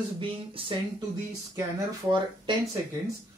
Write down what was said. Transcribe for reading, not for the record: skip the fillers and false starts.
Is being sent to the scanner for 10 seconds.